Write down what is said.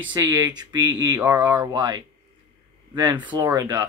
Then Florida.